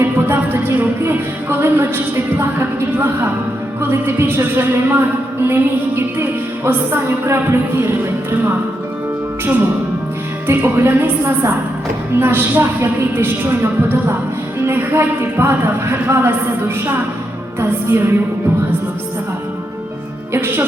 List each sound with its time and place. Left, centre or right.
0.0 s music: right
10.4 s music: right
20.3 s music: right